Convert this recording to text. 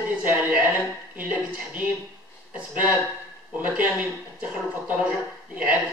على العالم إلا بتحديد أسباب ومكامن التخلف والتراجع لإعادة.